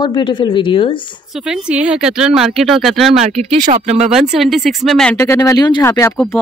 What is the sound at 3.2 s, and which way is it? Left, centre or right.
Speech, right.